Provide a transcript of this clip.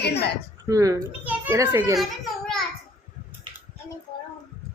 এটা সেকেন্ড। নোংরা আছে, অনেক গরম।